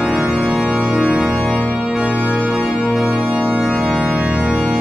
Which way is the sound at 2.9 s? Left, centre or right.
Centre.